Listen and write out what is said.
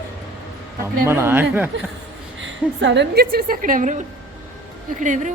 అమ్మ నాయన. సడన్ గా చూసి అక్కడ ఎవరు.